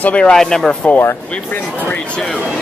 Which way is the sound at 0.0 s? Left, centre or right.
Centre.